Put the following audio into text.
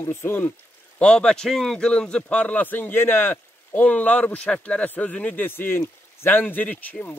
وورسون. بابکین قیلینجی پارلاسین یئنه، اونلار بو شرطلره سؤزونو دئسین. زنجیری کیم